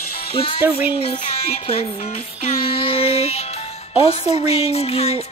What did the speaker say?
It's the rings you can hear. Also ring you.